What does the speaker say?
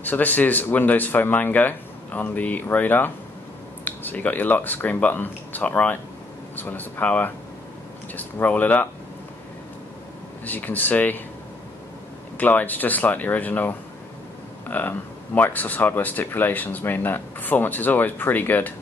So this is Windows Phone Mango on the Radar. So you got your lock screen button top right, as well as the power. Just roll it up. As you can see, it glides just like the original. Microsoft's hardware stipulations mean that performance is always pretty good.